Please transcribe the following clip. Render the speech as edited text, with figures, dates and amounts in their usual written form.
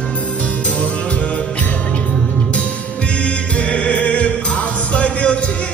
我若哭，你会目屎著。